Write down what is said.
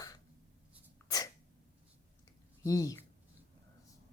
K, T, Y.